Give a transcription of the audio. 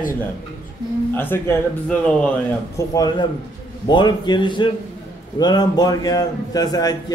Asakalar bizda davolanyapti. Qo'qonlar borib kelishib, ular ham borgan, bittasi aytgan.